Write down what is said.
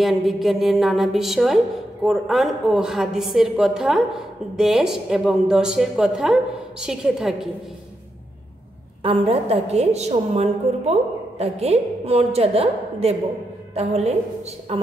জ্ঞান বিজ্ঞানের নানা বিষয়, কোরআন ও হাদিসের কথা, দেশ এবং দশের কথা শিখে থাকি। আমরা তাকে সম্মান করব, তাকে মর্যাদা দেব। তাহলে।